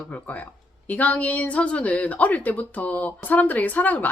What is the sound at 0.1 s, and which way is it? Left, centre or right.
Speech, centre.